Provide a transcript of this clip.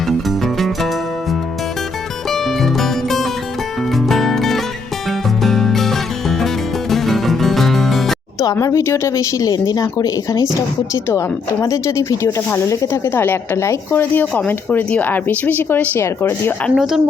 তো আমার ভিডিওটা বেশি লেন্দি না করে এখানেই স্টপ করছি। তো তোমাদের যদি ভিডিওটা ভালো লেগে থাকে তাহলে একটা লাইক করে দিও, কমেন্ট করে দিও, আর বেশি বেশি করে শেয়ার করে দিও। আর নতুন।